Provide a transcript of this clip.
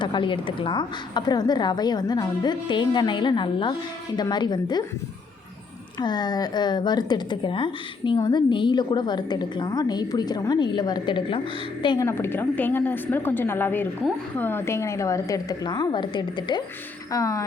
தக்காளி எடுத்துக்கலாம். அப்புறம் வந்து ரவையை வந்து நான் வந்து தேங்காய் எண்ணெயில் நல்லா இந்த மாதிரி வந்து வறுத்து எடுத்துக்கிறேன். நீங்கள் வந்து நெய்யில் கூட வறுத்து எடுக்கலாம். நெய் பிடிக்கிறவங்க நெய்யில் வறுத்து எடுக்கலாம். தேங்காய் எண்ணெய் பிடிக்கிறவங்க தேங்காய் எண்ணெய் ஸ்மெல் கொஞ்சம் நல்லாவே இருக்கும். தேங்காய் எண்ணெயில் வறுத்து எடுத்துக்கலாம். வறுத்து எடுத்துகிட்டு.